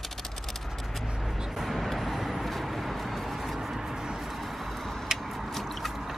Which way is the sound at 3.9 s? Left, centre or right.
Right.